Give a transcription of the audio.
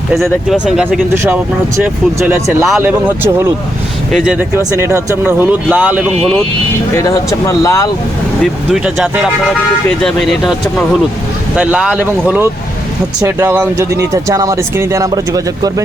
এই যে দেখতে পাচ্ছেন গাছে কিন্তু সব আপনার হচ্ছে ফুল চলে আছে, লাল এবং হচ্ছে হলুদ। এই যে দেখতে পাচ্ছেন এটা হচ্ছে আপনার হলুদ, লাল এবং হলুদ। এটা হচ্ছে আপনার লাল, দুইটা জাতের আপনারা কিন্তু পেয়ে যাবেন। এটা হচ্ছে আপনার হলুদ। তাই লাল এবং হলুদ হচ্ছে ড্রাগন যদি নিতে চান আমার স্ক্রিনে দেওয়া নাম্বারে যোগাযোগ করবেন।